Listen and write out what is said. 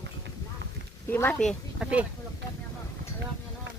พี่มาพี่มาพี่